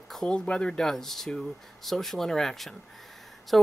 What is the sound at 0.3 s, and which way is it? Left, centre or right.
Speech, centre.